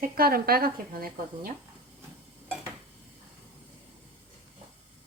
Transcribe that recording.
색깔은 빨갛게 변했거든요.